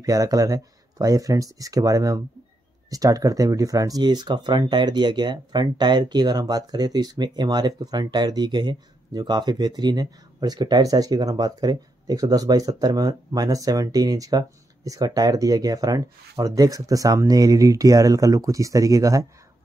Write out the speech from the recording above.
प्यारा कलर है। तो आइए फ्रेंड्स, इसके बारे में हम स्टार्ट करते हैं वीडियो। फ्रेंड्स, ये इसका फ्रंट टायर दिया गया है। फ्रंट टायर की अगर हम बात करें तो इसमें MRF के फ्रंट टायर दिए गए हैं जो काफ़ी बेहतरीन है। और इसके टायर साइज की अगर हम बात करें तो 110/70 -17 इंच का इसका टायर दिया गया है फ्रंट। और देख सकते हैं सामने LED DRL का लुक कुछ इस तरीके का है।